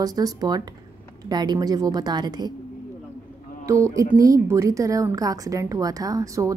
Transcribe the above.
The spot, daddy मुझे वो बता रहे थे। तो इतनी बुरी तरह उनका एक्सीडेंट हुआ था। सो।